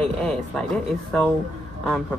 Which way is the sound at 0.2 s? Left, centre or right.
Centre.